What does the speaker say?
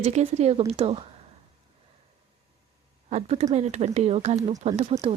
గజకేసరి యోగంతో అద్భుతమైనటువంటి యోగాలను పొందబోతూ.